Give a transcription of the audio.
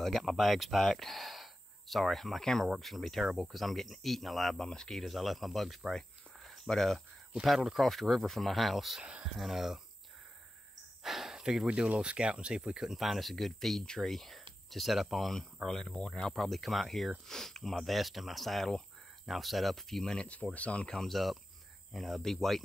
I got my bags packed. Sorry, my camera work's going to be terrible because I'm getting eaten alive by mosquitoes. I left my bug spray. But we paddled across the river from my house and figured we'd do a little scout and see if we couldn't find us a good feed tree to set up on early in the morning. I'll probably come out here with my vest and my saddle, and I'll set up a few minutes before the sun comes up and be waiting.